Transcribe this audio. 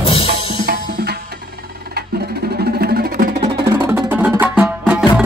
(no speech)